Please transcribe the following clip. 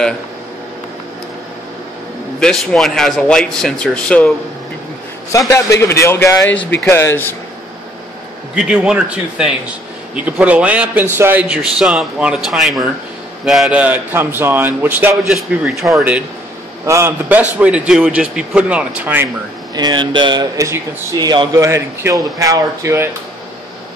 This one has a light sensor. So it's not that big of a deal, guys, because you could do one or two things. You could put a lamp inside your sump on a timer that comes on, which that would just be retarded. The best way to do would just be put it on a timer. And as you can see, I'll go ahead and kill the power to it.